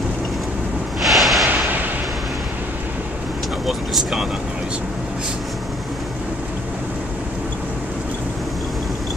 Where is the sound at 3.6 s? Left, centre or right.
Centre.